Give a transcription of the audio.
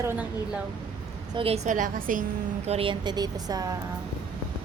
Ng ilaw. So guys, wala kasing kuryente dito sa.